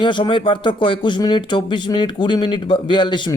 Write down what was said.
সময়ের পার্থক্য 21 minute, 24 minute, 20 minute, 42 minute.